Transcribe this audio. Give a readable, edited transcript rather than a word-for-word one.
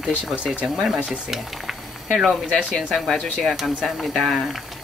드셔보세요. 정말 맛있어요. 헬로 미자씨 영상 봐주시가 감사합니다.